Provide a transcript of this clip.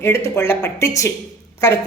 எடுத்துக்கொள்ளப்பட்டுச்சு கருத்து.